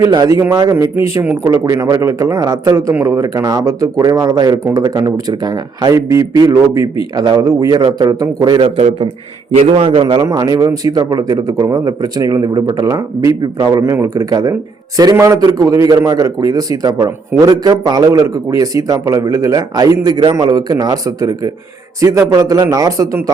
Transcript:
அதிகமாக மெக்னீசியம் உட்கொள்ளக்கூடிய நபர்களுக்கெல்லாம் ரத்த அழுத்தம் வருவதற்கான ஆபத்து குறைவாக தான் இருக்குன்றதை கண்டுபிடிச்சிருக்காங்க. High BP, low BP, அதாவது உயர் ரத்த அழுத்தம், குறை ரத்த அழுத்தம் எதுவாக இருந்தாலும் அனைவரும் சீத்தாப்பழத்தை எடுத்துக்கொள்ளும்போது அந்த பிரச்சனைகள் வந்து விடுபட்டலாம். பிபி ப்ராப்ளமே உங்களுக்கு இருக்காது. செரிமானத்திற்கு உதவிகரமாக இருக்கக்கூடியது சீத்தாப்பழம். ஒரு கப் அளவில் இருக்கக்கூடிய சீத்தாப்பழ விழுதுல 5 கிராம் அளவுக்கு நார் சத்து இருக்கு. சீத்தாப்பழத்தில் நார் சத்தும்.